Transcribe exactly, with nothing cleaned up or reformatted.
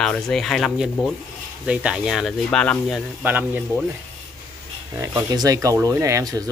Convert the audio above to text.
Là dây hai mươi lăm nhân bốn, dây tải nhà là dây ba mươi lăm nhân ba mươi lăm nhân bốn này. Đấy, còn cái dây cầu nối này em sử dụng.